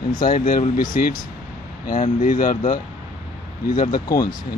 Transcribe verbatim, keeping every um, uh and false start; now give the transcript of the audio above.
Inside there will be seeds, and these are the these are the cones.